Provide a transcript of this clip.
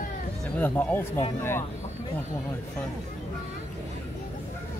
Ich muss das mal aufmachen, ey. Guck mal, guck mal, guck mal. Voll.